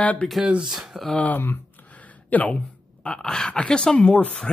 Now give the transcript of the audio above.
Because, you know, I guess I'm more afraid.